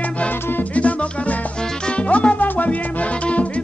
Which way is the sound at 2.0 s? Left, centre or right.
Left.